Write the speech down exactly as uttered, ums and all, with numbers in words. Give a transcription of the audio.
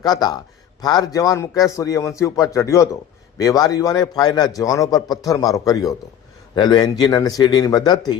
કાતા fire જવાન મુકેશ સૂર્યવંશી ઉપર ચડ્યો હતો. બે વાર યુવાને ફાયરના જવાનો પર પથ્થરમારો કર્યો હતો. રેલવે એન્જિન અને સીડીની મદદથી.